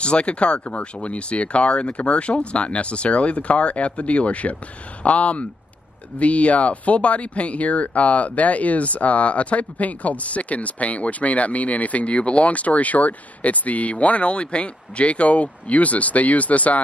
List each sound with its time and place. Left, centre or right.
0.0 s speech: left